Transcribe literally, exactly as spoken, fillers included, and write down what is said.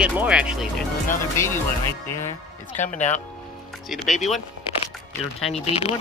Get more actually. There's another baby one right there. It's coming out. See the baby one? Little tiny baby one.